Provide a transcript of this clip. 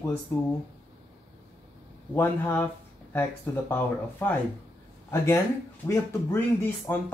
Equals to 1/2 x to the power of 5. Again, we have to bring this on